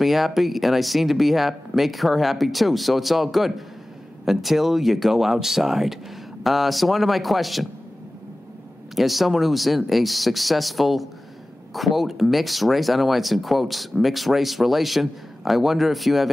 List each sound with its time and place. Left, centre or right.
0.0 s speech: centre
8.9 s speech: centre